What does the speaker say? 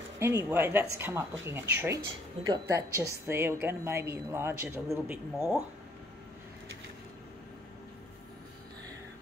Anyway, that's come up looking a treat. We got that just there. We're going to maybe enlarge it a little bit more.